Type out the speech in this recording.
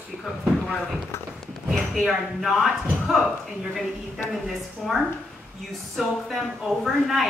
Be cooked thoroughly. If they are not cooked and you're going to eat them in this form, you soak them overnight.